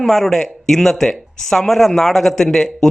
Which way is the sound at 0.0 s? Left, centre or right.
Centre.